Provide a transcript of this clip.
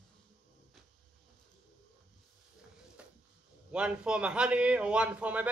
One for my honey, one for my.